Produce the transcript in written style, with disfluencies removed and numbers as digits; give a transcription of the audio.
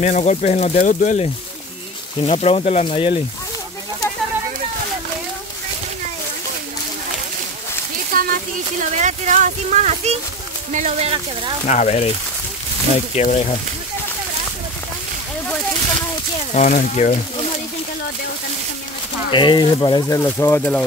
También los golpes en los dedos duelen. Si no, pregúntale a Nayeli. Sí, cama, sí, si lo hubiera tirado así más así, me lo hubiera quebrado. A ver, no hay quiebra, hija. No te lo quebraste, lo El huesito no se quiebra. No, no se quiebra. Como dicen que los dedos también son bien así. Ey, se parecen los ojos de la